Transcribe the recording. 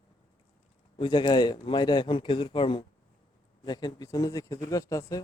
ওই জায়গায় মাইরা এখন খেজুর পারমু। দেখেন পিছনে যে খেজুর গাছটা আছে।